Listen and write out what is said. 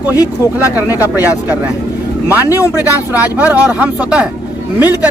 को ही खोखला करने का प्रयास कर रहे हैं। माननीय ओम प्रकाश राजभर और हम स्वतः मिलकर।